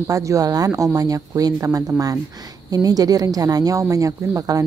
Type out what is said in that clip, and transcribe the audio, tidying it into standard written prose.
Tempat jualan Omanya Queen, teman-teman. Ini jadi rencananya Omanya Queen bakalan